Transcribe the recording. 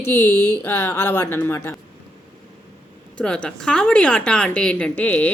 అలవాటు అనమాట. తర్వాత కావడి ఆట అంటే ఏంటంటే.